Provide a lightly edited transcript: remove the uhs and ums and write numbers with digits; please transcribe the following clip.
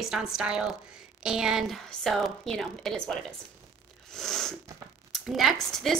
On style. And so, you know, it is what it is. Next, this